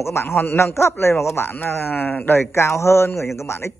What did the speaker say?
Một cái bản nâng cấp lên một cái bản đời cao hơn rồi những cái bản.